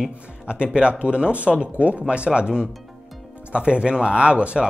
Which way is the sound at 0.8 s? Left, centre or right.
Right.